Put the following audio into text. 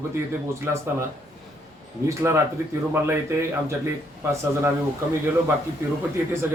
तिरुपती येथे पोहोचले असताना 20ला रात्री तिरुमल्ला येथे आमच्यातले 5-6 जण आम्ही मुक्कामी गेलो. बाकी तिरुपती येथे सगळे.